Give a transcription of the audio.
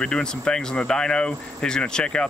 We're doing some things on the dyno. He's going to check out